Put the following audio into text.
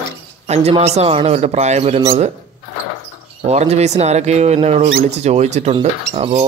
5 മാസമാണ് ഇവരുടെ പ്രായം വരുന്നത്. ഓറഞ്ച് ഫേസിന് ആരൊക്കെയോ എന്നോട് വിളിച്ച് ചോദിച്ചിട്ടുണ്ട്. അപ്പോൾ